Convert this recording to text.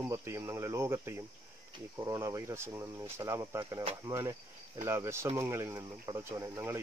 കുടുംബത്തെയും ഞങ്ങളെ ലോകത്തെയും ഈ കൊറോണ വൈറസിൽ നിന്ന് സലാമത്താക്കണേ റഹ്മാനെ. എല്ലാ വിഷമങ്ങളിൽ നിന്നും പടച്ചോനെ ഞങ്ങളെ.